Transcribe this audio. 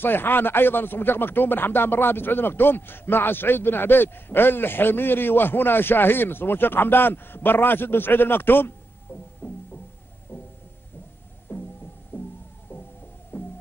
صيحان أيضا سمو الشيخ مكتوم بن حمدان بن رابي سعيد مكتوم مع سعيد بن عبيد الحميري. وهنا شاهين سمو الشيخ حمدان بن راشد بن سعيد المكتوم.